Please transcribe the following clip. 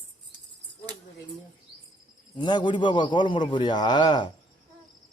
என்ன குடி பாப்பா, கோலம் போட போறியா?